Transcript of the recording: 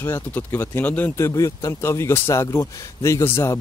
Saját utat követ, én a döntőből jöttem, te a vigaszágról, de igazából.